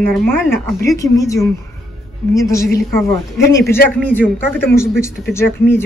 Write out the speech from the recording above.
Нормально, а брюки medium мне даже великоваты. Вернее, пиджак medium. Как это может быть, что пиджак medium?